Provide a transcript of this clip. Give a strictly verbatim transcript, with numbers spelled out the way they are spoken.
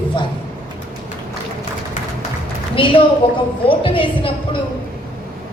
ఇవ్వాలి. మీలో ఒక ఓటు వేసినప్పుడు.